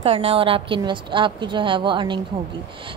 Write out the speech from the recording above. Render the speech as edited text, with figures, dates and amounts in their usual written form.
करना है और आपकी जो है वो अर्निंग होगी।